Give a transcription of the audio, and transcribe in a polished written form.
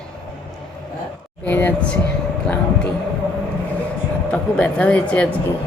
পেয়ে যাচ্ছে, ক্লান্তি, হাত পা খুব ব্যথা হয়েছে আজকে।